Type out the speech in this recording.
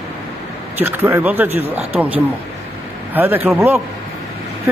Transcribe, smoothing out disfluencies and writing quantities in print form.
تيقتلوا عباد الله تيحطوهم تما. هذاك ال bloc.